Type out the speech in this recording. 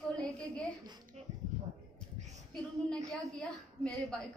को लेके गए। फिर उन्होंने क्या किया, मेरे भाई।